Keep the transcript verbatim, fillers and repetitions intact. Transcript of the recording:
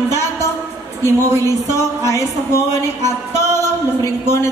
Mandato y movilizó a esos jóvenes a todos los rincones.